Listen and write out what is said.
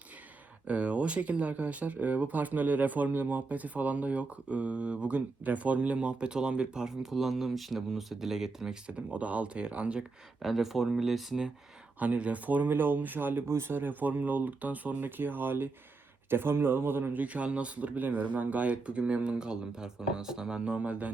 O şekilde arkadaşlar, bu parfümlerle reformüle muhabbeti falan da yok. Bugün reformüle muhabbeti olan bir parfüm kullandığım için de bunu size dile getirmek istedim. O da Altair. Ancak ben reformülesini, hani reformüle olmuş hali buysa reformüle olduktan sonraki hali, reformüle olmadan önceki hali nasıldır bilemiyorum. Ben gayet bugün memnun kaldım performansına. Ben normalde